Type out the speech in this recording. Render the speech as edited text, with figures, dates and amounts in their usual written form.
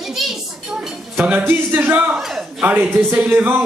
10. T'en as 10 déjà ? Allez, t'essayes les 20.